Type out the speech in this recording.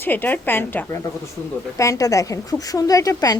এটার প্যান্টটা। প্যান্টটা কত সুন্দর দেখেন। প্যান্টটা দেখেন, খুব সুন্দর একটা প্যান্ট।